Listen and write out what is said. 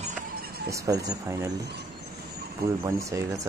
यसपालि चाहिँ फाइनल्ली पुल बनिसकेको छ।